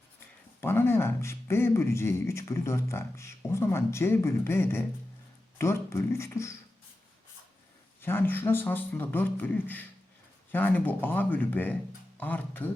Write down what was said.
Bana ne vermiş? B bölü C'yi 3 bölü 4 vermiş. O zaman C bölü B de 4 bölü 3'tür. Yani şurası aslında 4 bölü 3. Yani bu A bölü B artı